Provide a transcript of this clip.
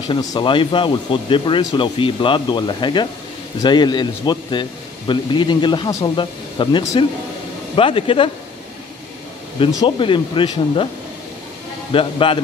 عشان ال saliva وال food debris ولو في blood ولا حاجة زي ال spot bleeding اللي حصل ده. فبنغسل بعد كده بنصب ال impression ده بعد.